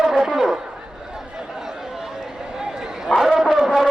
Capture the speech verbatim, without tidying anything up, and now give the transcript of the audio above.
கட்டிலு. அறுபத்தி.